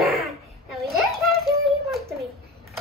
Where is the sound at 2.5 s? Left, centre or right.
Right.